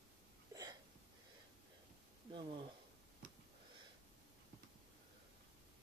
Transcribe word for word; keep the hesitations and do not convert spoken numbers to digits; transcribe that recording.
どうも。